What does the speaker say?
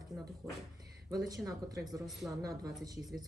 На доходи, величина котрих зросла на 26%.